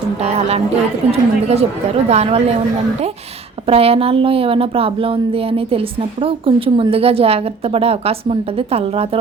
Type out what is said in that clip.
ఉంటాయి. అలాంటివి అయితే కొంచెం ముందుగా చెప్తారు. దానివల్ల ఏముందంటే ప్రయాణాల్లో ఏమైనా ప్రాబ్లం ఉంది అని తెలిసినప్పుడు కొంచెం ముందుగా జాగ్రత్త పడే అవకాశం ఉంటుంది. తలరాతలు.